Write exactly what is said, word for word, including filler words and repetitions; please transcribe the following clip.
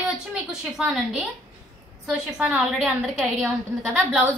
వచ్చి మీకు షిఫాన్ అండి. So chiffon already అందరికీ ఐడియా ఉంటుంది కదా. బ్లౌజ్.